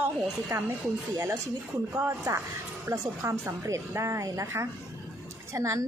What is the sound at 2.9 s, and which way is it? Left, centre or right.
A woman's voice, right.